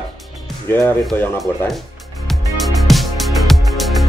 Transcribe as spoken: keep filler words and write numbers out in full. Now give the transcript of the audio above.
Yo he abierto ya una puerta, ¿eh?